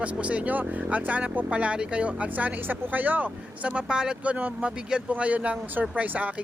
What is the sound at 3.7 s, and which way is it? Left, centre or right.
Speech, centre.